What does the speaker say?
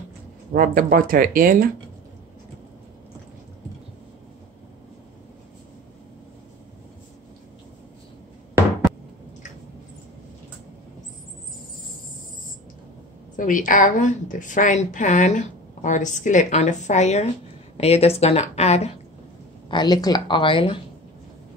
Rub the butter in. So we have the frying pan or the skillet on the fire, and you're just going to add a little oil.